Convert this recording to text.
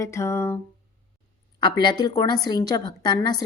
आपल्यातील कोणा श्रींच्या भक्तांना.